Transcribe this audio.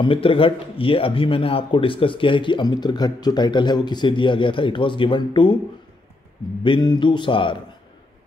अमित्रघट, ये अभी मैंने आपको डिस्कस किया है कि अमित्रघट जो टाइटल है वो किसे दिया गया था। It was given to Bindusara.